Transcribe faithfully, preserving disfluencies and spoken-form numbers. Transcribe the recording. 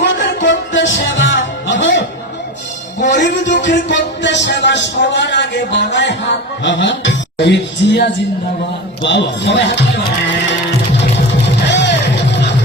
করতে সেবা, গরিব দুঃখের করতে সেবা, সবার আগে বানায় হাত। হ্যাঁ হ্যাঁ। জিয়া জিন্দাবাদ। বাবা। সবাই হাত তালি।